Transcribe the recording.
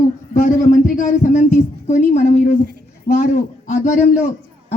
గౌరవ మంత్రి గారు సమయం తీసుకొని మనం ఈరోజు వారు ఆధ్వర్యంలో.